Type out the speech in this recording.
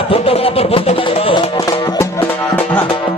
Photographer photo काढतो. हा.